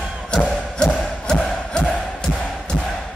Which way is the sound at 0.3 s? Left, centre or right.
Centre.